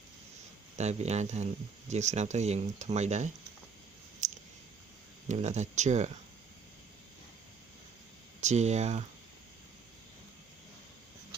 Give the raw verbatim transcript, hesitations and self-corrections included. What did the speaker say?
តែវាអាចថាយើងស្ដាប់ទៅរៀងថ្មីដែរខ្ញុំដាក់ថាជជា។